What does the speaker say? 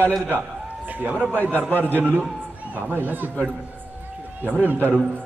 కాలేదుట. ఎవరబ్బాయి దర్బారు జనులు? బాబా ఇలా చెప్పాడు. ఎవరే ఉంటారు?